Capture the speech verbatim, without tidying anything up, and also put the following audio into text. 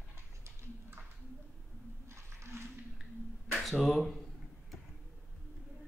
So.